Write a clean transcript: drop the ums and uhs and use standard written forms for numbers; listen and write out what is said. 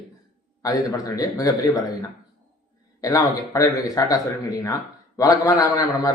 அது இந்த படத்தினுடைய மிகப்பெரிய பலவீனம். எல்லாம் ஓகே. படம் எப்படி ஷார்ட்டாக சொல்லணும்னு கேட்டிங்கன்னா, வழக்கமாக ராமநாதன் படம் மாதிரி.